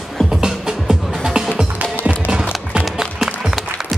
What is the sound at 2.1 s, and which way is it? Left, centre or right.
Music, right.